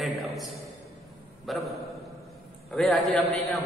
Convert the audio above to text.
આવશે, બરાબર? હવે આજે આપણે અહીંયા.